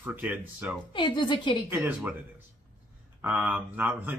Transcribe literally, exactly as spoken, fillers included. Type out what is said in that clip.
For kids, so It is a kitty. It is what it is. Um, not really.